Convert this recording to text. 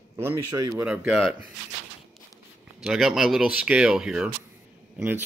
But let me show you what I've got. So I got my little scale here, and it's